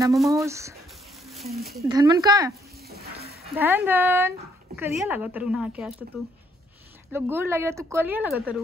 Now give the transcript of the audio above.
मोमोज। धनमन का धन धन करिया लागत रू नहा के आज तो तू लोग गोर लागेला, तू कलिया लागत रू।